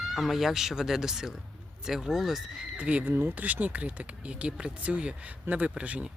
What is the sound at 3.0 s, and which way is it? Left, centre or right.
Speech, right.